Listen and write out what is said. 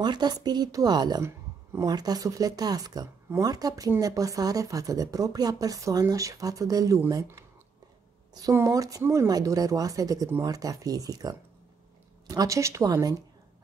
Moartea spirituală, moartea sufletească, moartea prin nepăsare față de propria persoană și față de lume, sunt morți mult mai dureroase decât moartea fizică. Acești oameni